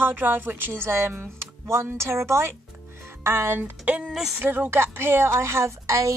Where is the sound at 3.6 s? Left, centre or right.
Right.